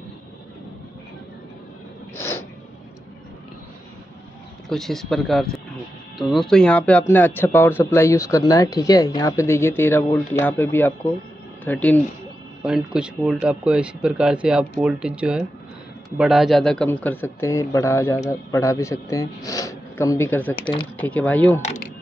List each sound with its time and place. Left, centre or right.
2.1 s snort: centre
4.6 s speech: centre
21.5 s speech: left